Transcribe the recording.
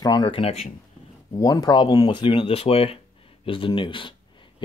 Stronger connection. One problem with doing it this way is the noose.